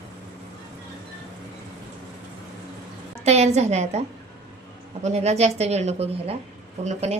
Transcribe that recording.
तयार झाला आहे. आता आपण ह्याला जास्त वेळ नको घ्यायला, पूर्णपणे.